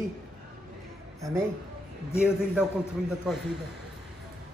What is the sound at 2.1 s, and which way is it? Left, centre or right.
Speech, centre.